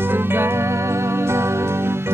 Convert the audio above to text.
God.